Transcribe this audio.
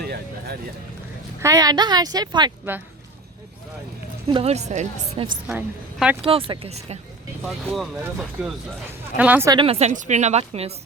Yerde, her yer. Her yerde her şey farklı. Doğru söylüyorsun. Hepsi aynı. Farklı olsa keşke. Farklı olanlara bakıyoruz zaten. Yalan söyleme, sen hiçbirine bakmıyorsun.